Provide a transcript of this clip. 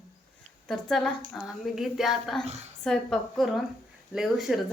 तर चला, मी घेते आता स्वयंपाक करून, लय उशीर.